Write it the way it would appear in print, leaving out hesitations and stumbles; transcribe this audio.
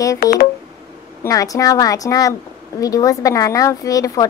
फिर नाचना वाचना, वीडियोस बनाना, फिर।